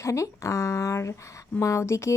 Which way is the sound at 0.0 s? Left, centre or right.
Left.